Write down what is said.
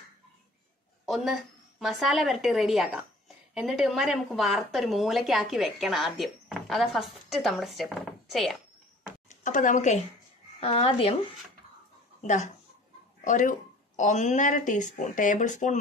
ഒന്ന് മസാല പുരട്ടി റെഡിയാക്കാം. എന്നിട്ട് ഇവന്മാരെ നമുക്ക് വറുത്തൊരു മൂലയ്ക്കാക്കി വെക്കണം ആദ്യം. അതാ ഫസ്റ്റ് നമ്മുടെ സ്റ്റെപ്പ് ചെയ്യാം. അപ്പം നമുക്കേ ആദ്യം ഇതാ ഒരു 1.5 ടേബിൾ സ്പൂൺ.